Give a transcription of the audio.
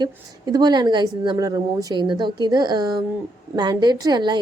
ഇതുപോലെയാണ് ഗൈസ് ഇത് നമ്മൾ റിമൂവ് ചെയ്യുന്നത്. ഓക്കെ, ഇത് മാൻഡേറ്ററി അല്ല.